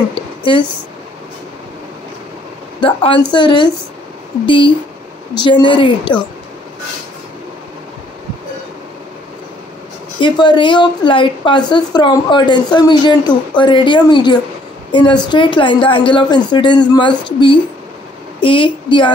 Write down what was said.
Is the answer is D, generator. If a ray of light passes from a denser medium to a rarer medium in a straight line, the angle of incidence must be A. The